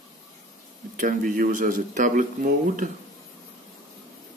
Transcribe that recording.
It can be used as a tablet mode.